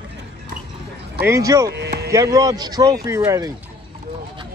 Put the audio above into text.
Angel, get Rob's trophy ready.